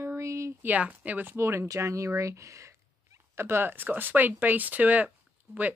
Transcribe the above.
Yeah, it was bought in January. But it's got a suede base to it, which